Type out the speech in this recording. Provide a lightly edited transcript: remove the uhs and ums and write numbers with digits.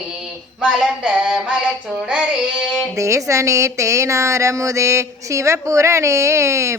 மலர்ந்த மலர்ச்சுடரே. தேசனே தேனாரமுதே சிவபுரனே.